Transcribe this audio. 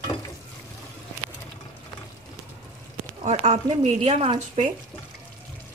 और आपने मीडियम आंच पे।